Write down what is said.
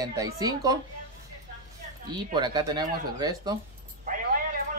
35. Y por acá tenemos el resto.